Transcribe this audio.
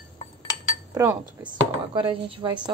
Pronto, pessoal. Agora a gente vai só